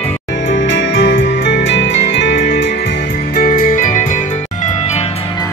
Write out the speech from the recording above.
(no speech)